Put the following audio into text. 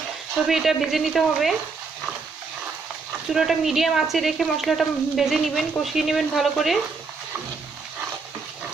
তবে এটা ভেজে নিতে হবে। চুলাটা মিডিয়াম আঁচে রেখে মশলাটা ভেজে নেবেন, কষিয়ে নেবেন ভালো করে।